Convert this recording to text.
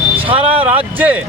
সারা রাজ্যে।